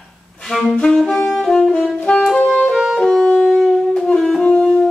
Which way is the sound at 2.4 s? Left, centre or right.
Centre.